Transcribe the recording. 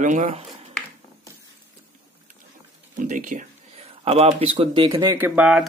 लूँगा। देखिए अब आप इसको देखने के बाद।